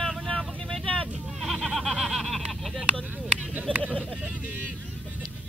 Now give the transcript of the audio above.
Menang pergi Medan. Medan tuanku.